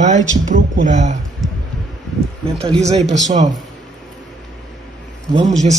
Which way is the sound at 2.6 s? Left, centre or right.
Right.